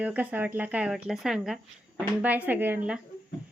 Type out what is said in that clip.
कसा वाटला, काय वाटला सांगा आणि बाय सगळ्यांना.